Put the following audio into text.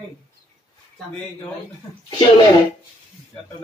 ខ្ជិលមែនទេ?